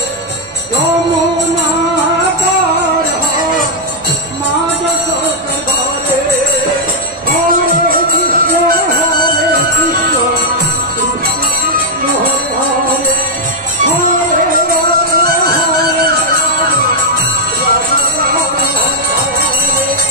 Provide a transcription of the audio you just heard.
Yamuna পার মা যশোদার ঘরে। হরে কৃষ্ণ হরে কৃষ্ণ কৃষ্ণ কৃষ্ণ হরে হরে, হরে রাম হরে রাম রাম রাম হরে হরে।